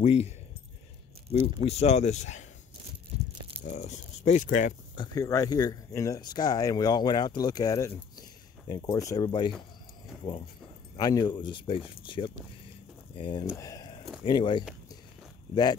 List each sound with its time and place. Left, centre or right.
0.0 s speech: left
1.3 s speech: left
3.1 s a sound: right
3.6 s speech: left
5.0 s speech: centre
11.0 s speech: centre
13.6 s a sound: centre
14.2 s speech: centre